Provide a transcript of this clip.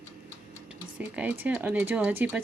શેકાય છે અને જો હજી પછી.